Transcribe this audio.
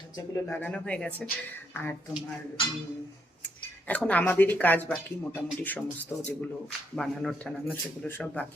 দরজাগুলো লাগানো হয়ে গেছে। আর তোমার এখন আমাদেরই কাজ বাকি, মোটামুটি সমস্ত যেগুলো বানানোর টানানো সেগুলো সব বাকি।